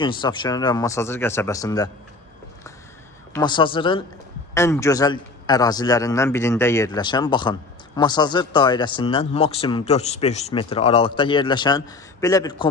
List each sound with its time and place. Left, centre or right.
0.2 s a man's voice: centre
3.3 s a man's voice: centre